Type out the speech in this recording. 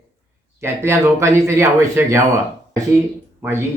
त्यातल्या लोकांनी तरी अवश्य घ्यावा अशी माझी.